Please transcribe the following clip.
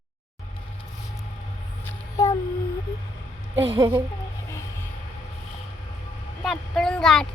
ഇതെപ്പോഴും.